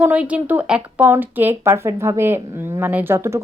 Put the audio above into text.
কখনোই কিন্তু 1 pound cake পারফেক্টভাবে মানে যতটুকু।